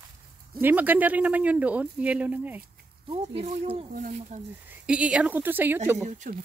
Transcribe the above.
Hindi, maganda rin naman yun doon. Yellow na nga eh. Oh, pero yung Kunan mo kami. Ano ko to sa YouTube. Ay, YouTube.